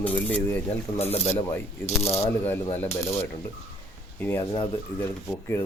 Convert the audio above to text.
Weld ചെയ്ത് കഴിഞ്ഞാൽ ഇപ്പം നല്ല ബലമായി. ഇത് നാല് കാല് നല്ല ബലമായിട്ടുണ്ട്. ഇനി അതിനകത്ത് ഇതെടുത്ത് പൊക്കി.